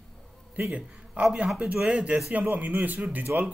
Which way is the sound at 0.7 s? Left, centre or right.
Right.